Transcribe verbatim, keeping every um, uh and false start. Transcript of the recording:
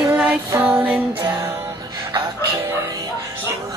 Like falling down. I carry you.